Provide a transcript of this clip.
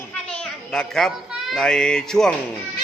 นะครับในช่วง